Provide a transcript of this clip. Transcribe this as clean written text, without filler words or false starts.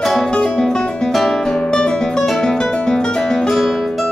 (no speech)